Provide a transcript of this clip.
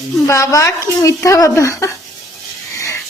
বাবা, কি মিথ্যা কথা।